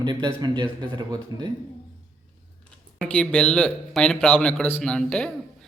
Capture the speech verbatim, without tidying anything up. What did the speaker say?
Replacement చేసుకుంటే సరిపోతుంది. మనకి bell main problem ఎక్కడ వస్తుందంటే.